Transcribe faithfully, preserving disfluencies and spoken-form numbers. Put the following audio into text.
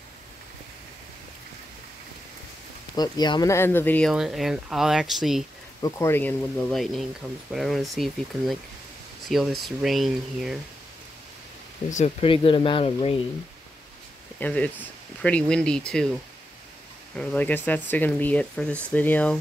But yeah, I'm gonna end the video, and I'll actually record again when the lightning comes. But I wanna see if you can like see all this rain here. There's a pretty good amount of rain. And it's pretty windy too. I guess that's gonna be it for this video.